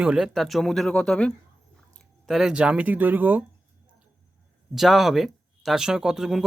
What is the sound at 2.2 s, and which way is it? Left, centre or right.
Speech, centre.